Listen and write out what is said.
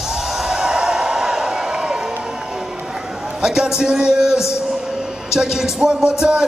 I can't see your ears. Check it one more time.